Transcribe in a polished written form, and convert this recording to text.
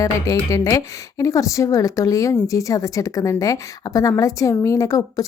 Ready ആയിട്ടുണ്ട്. ഇനി കുറച്ച് വെളുത്തുള്ളിയും ഇഞ്ചി ചതച്ചെടുക്കുന്നുണ്ട്. അപ്പോൾ നമ്മൾ ചെമ്മീനൊക്കെ ഉപ്പ്